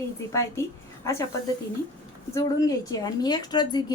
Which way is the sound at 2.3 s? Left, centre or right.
Centre.